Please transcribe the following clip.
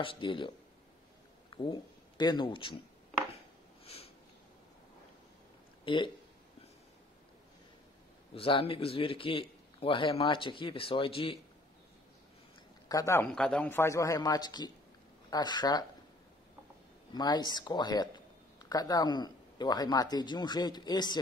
Dele, ó, o penúltimo. E os amigos viram que o arremate aqui, pessoal, é de cada um. Cada um faz o arremate que achar mais correto. Cada um eu arrematei de um jeito. Esse